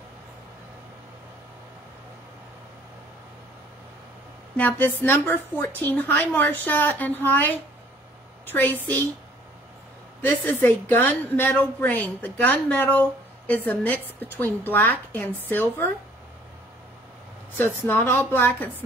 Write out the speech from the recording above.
Now this number 14, hi Marcia and hi Tracy. This is a gunmetal ring. The gunmetal is a mix between black and silver. So it's not all black, it's